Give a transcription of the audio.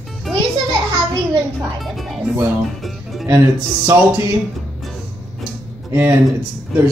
We just haven't even tried it. Well, and it's salty, and there's